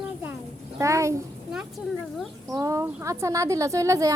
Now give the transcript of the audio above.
তাই? ও আচ্ছা, না দিলা চলে যাই।